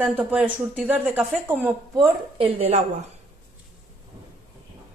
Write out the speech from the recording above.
Tanto por el surtidor de café como por el del agua.